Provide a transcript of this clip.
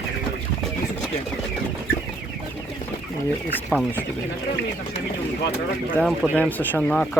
Є іспаночки. Йдемо, подивимося ще на.